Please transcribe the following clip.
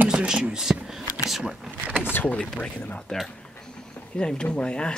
Use their shoes. I swear, he's totally breaking them out there. He's not even doing what I asked.